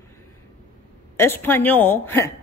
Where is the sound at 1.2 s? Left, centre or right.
Centre.